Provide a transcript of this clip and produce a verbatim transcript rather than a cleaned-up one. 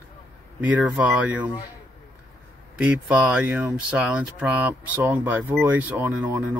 Meter volume, beep volume, silence prompt, song by voice, on and on and